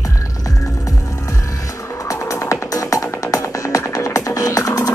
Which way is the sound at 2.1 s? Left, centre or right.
Left.